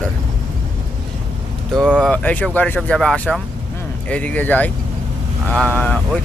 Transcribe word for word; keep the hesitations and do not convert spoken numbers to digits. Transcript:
তো এইসব গাড়ি সব যাবে আসাম। হুম, এইদিকে যাই। ওই।